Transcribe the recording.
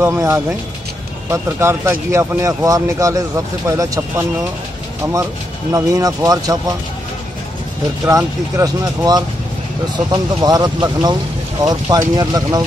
में आ गई। पत्रकारिता की, अपने अखबार निकाले। सबसे पहला 56 में अमर नवीन अखबार छापा, फिर क्रांति कृष्ण अखबार, फिर स्वतंत्र भारत लखनऊ और पायनियर लखनऊ।